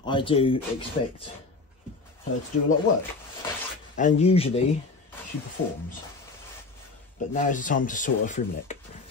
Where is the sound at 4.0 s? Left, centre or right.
Centre.